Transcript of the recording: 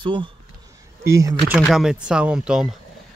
I wyciągamy całą tą.